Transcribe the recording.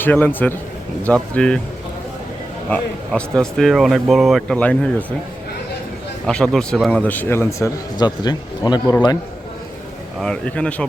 এয়ারলাইন্সের যাত্রী আস্তে আস্তে অনেক বড় একটা লাইন হয়ে গেছে। আশা ধরছে বাংলাদেশ এয়ারলাইন্সের যাত্রী, অনেক বড় লাইন। আর এখানে সব।